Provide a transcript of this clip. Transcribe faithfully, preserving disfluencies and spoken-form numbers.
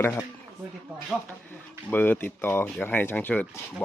นะครับ เบอร์ติดต่อเนาะ เบอร์ติดต่อเดี๋ยวให้ช่างเชิดบอก